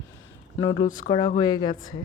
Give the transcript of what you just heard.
Noodles করা হয়ে গেছে।